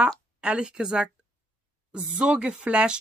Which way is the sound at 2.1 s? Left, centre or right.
Right.